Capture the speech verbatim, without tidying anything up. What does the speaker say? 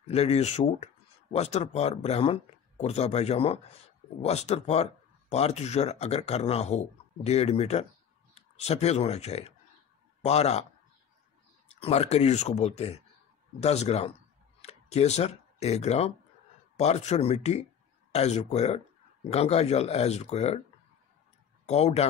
Ladies suit, वस्त्र for ब्राह्मण कुर्ता पैजामा, वस्त्र फॉर पार्थेश्वर अगर करना हो डेढ़ मीटर सफ़ेद होना चाहिए। पारा मरकरी जिसको बोलते हैं दस ग्राम, केसर एक ग्राम, पार्थेश्वर मिट्टी as required, Ganga जल as required, cow.